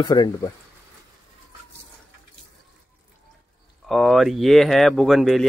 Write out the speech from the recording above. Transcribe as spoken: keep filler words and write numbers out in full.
Front पर। और ये है बुगनबेलिया।